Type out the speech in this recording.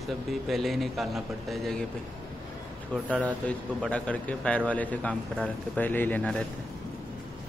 सब भी पहले ही निकालना पड़ता है जगह पे, छोटा रहा तो इसको बड़ा करके फायर वाले से काम करा के पहले ही लेना रहता है।